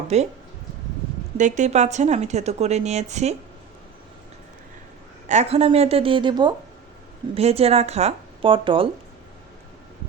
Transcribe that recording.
হবে। দেখতেই পাচ্ছেন আমি থেতো করে নিয়েছি। এখন আমি এতে দিয়ে দিব ভেজে রাখা পটল।